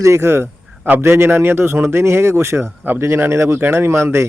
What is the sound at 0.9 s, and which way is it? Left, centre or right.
A man's voice, right.